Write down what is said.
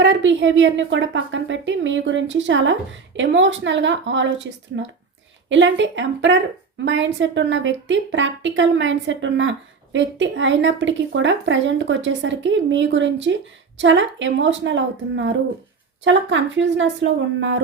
Emperor బిహేవియర్ని కూడా పక్కన పెట్టి మీ గురించి చాలా ఎమోషనల్గా ఆలోచిస్తున్నారు. ఇలాంటి emperor mind set ఉన్న వ్యక్తి, practical mind set ఉన్న వ్యక్తి అయినప్పటికీ కూడా ప్రజెంట్కి వచ్చేసరికి మీ గురించి చాలా ఎమోషనల్ అవుతున్నారు, చాలా కన్ఫ్యూజ్నెస్లో ఉన్నారు.